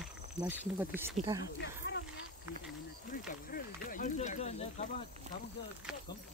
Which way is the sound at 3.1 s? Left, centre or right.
Left.